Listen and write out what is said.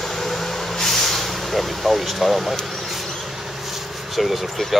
Grab his, hold his tail, mate, so he doesn't flick up.